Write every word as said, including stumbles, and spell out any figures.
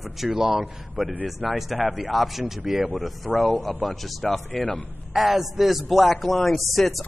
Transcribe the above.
For too long, but it is nice to have the option to be able to throw a bunch of stuff in them. As this black line sits